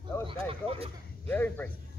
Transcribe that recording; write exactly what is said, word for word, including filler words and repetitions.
That was nice, no? Very impressive.